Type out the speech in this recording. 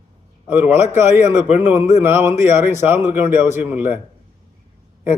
அது ஒரு வழக்காகி அந்த பெண்ணு வந்து நான் வந்து யாரையும் சார்ந்திருக்க வேண்டிய அவசியம் இல்லை, என்